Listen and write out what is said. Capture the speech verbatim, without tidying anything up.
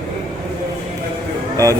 Uh,